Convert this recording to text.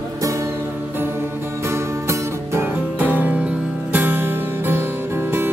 (no speech)